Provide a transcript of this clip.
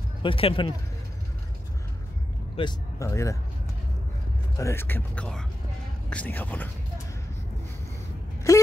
Where's Kemp and... Where's... Oh, yeah, there. Oh, there's Kemp and Cara. I can sneak up on her.